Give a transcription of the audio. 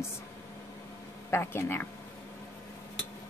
Back in there.